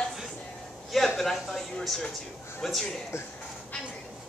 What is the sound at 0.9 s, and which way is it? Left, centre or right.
Speech, centre.